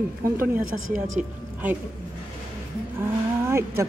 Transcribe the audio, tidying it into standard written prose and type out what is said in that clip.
本当に優しい味。はい。はい。じゃあ。